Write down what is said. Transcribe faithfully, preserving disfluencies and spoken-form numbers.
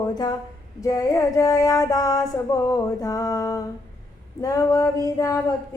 जय Jaya Das बोधा. नवविधा भक्ती.